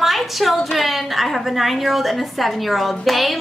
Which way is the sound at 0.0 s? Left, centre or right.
Centre.